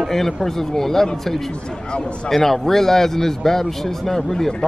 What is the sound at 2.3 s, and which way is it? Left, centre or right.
A man's voice, centre.